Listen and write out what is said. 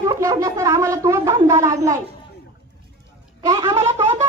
उठल्या उठल्या सर आम्हाला तोच धंदा लागलाय. काय आम्हाला तो.